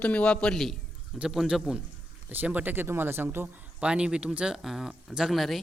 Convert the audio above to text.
तुम्ही वापरली जपून जपून तर 100% तुम्हाला सांगतो पाणी बी तुमचं जगणार आहे.